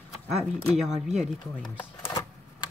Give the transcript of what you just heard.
Ah oui, et il y aura lui à décorer aussi.